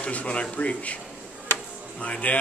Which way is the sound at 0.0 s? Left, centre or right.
Left.